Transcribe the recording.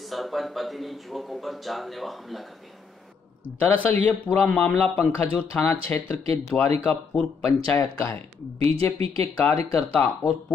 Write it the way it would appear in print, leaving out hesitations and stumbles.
सरपंच पति ने युवकों पर जानलेवा हमला कर दिया। दरअसल ये पूरा मामला पंखाजूर थाना क्षेत्र के द्वारिकापुर पंचायत का है। बीजेपी के कार्यकर्ता और